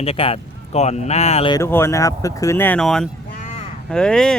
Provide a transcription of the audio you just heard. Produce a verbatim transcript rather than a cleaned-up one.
รยากาศก่อนหน้าเลยทุกคนนะครับคึกคืนแน่นอน จ้า เฮ้ย